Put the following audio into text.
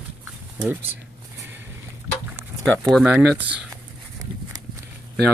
Oops. It's got four magnets. They are